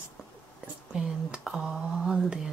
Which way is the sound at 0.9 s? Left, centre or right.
Centre.